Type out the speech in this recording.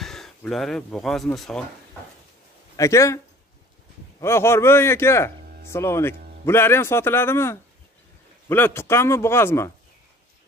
Bulari bo'g'ozmi, sog'? Aka? Voy, xorbang aka. Assalomu alaykum. Bulari ham sotiladimi? Bular tuqqanmi, bo'g'ozmi?